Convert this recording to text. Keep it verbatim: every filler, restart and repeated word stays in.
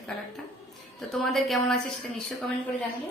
কালারটা। তো তোমাদের কেমন লাগছে সেটা নিশ্চয়ই কমেন্ট করে জানাবে।